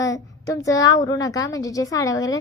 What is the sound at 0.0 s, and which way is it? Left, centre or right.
A woman's voice, centre.